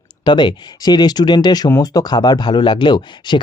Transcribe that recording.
তবে সেই রেস্টুরেন্টের সমস্ত খাবার ভালো লাগলেও।